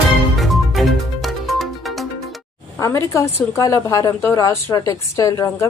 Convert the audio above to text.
America సుంకాల భారంతో రాష్ట్ర టెక్స్టైల్ రంగం.